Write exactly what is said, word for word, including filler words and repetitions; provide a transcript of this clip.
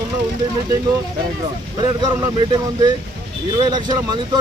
ఉంది meeting, parade ground లో meeting ఉంది. ఇరవై లక్షల మందితో.